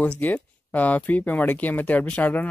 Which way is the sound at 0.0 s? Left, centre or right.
Left.